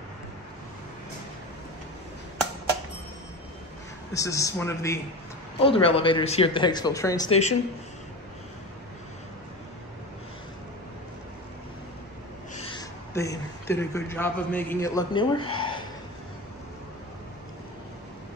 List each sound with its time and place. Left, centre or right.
4.1 s speech: centre
12.6 s a man's voice: centre